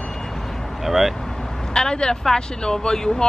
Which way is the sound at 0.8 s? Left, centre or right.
Centre.